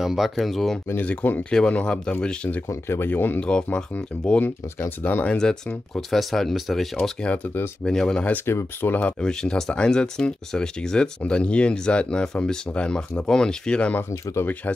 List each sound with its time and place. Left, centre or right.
0.0 s speech: centre
1.0 s speech: left
1.5 s speech: centre
3.0 s speech: left
3.3 s speech: centre
4.7 s speech: left
5.2 s speech: centre
5.9 s speech: centre
7.0 s speech: centre
8.5 s speech: left
9.2 s speech: centre